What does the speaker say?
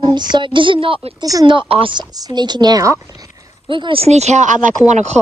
So this is not us sneaking out. We're gonna sneak out at like 1 o'clock.